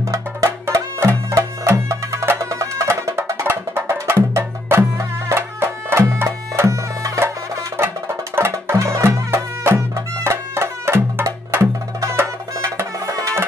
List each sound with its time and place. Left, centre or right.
0.1 s music: right
2.9 s music: right
3.4 s music: right
8.8 s music: right
12.0 s music: right